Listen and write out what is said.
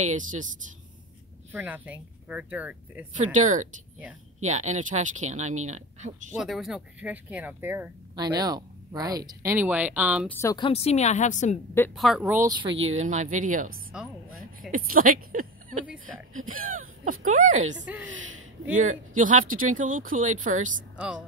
Is just for nothing. For dirt. It's for dirt. Yeah. Yeah, and a trash can. I mean, well, there was no trash can up there. I know. Right. Anyway, so come see me. I have some bit part roles for you in my videos. Oh, okay. It's like movie star. Of course. You'll have to drink a little Kool-Aid first. Oh.